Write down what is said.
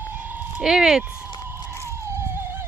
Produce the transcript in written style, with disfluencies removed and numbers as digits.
Evet.